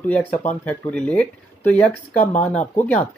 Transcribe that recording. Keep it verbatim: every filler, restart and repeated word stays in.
To x upon factorial eight, तो x का मान आपको ज्ञात।